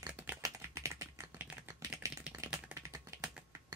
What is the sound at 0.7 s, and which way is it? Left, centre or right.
Typing, right.